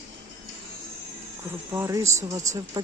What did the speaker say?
Крупа рисова, це в.